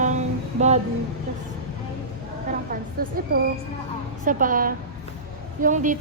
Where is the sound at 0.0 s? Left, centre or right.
Centre.